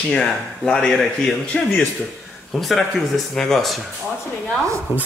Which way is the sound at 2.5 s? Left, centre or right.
Centre.